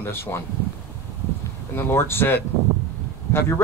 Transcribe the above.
This one. And the Lord said, have you